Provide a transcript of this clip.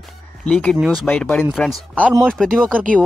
Leaked news బయటపడింది friends. Almost ప్రతి ఒక్కరికి.